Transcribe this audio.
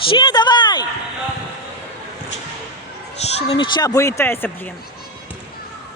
Ще давай! Що ви м'яча боїтеся, блін?